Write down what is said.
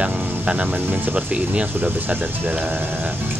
Yang tanaman mint seperti ini yang sudah besar dan segala.